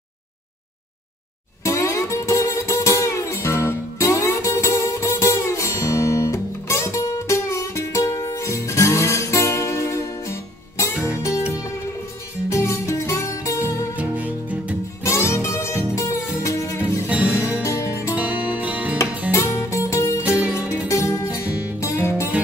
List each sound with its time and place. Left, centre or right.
1.6 s music: left
12.4 s music: left
13.9 s music: centre
15.0 s music: left
17.1 s music: centre
17.6 s music: left
18.1 s music: centre
19.3 s music: left
20.2 s music: centre
20.9 s music: left